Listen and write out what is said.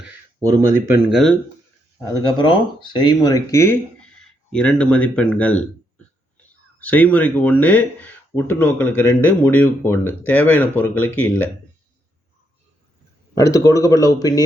1 மதிப்பெண்கள். அதுக்கப்புறம் செய்முறைக்கு 2 மதிப்பெண்கள். செய்முறைக்கு 1, உற்றுநோக்கலுக்கு 2, முடிவுக்கு 1. தேவையான பொருட்களுக்கு இல்லை. அடுத்து கொடுக்கப்பட்ட உப்பின் நீர்.